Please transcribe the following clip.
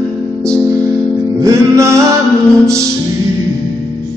And then I won't see.